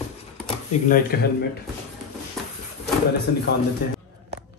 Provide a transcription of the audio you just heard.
Ignite का helmet पहले से निकाल लेते हैं।